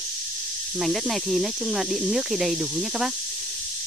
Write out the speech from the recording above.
Mảnh đất này thì nói chung là điện nước thì đầy đủ nha các bác.